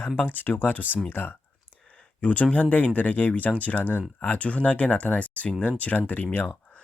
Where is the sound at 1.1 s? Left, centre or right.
Left.